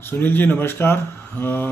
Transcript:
सुनील जी नमस्कार।